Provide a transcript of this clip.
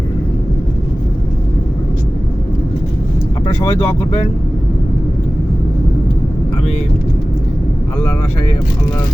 আপনারা সবাই দোয়া করবেন। আমি আল্লাহর আশায়, আল্লাহর।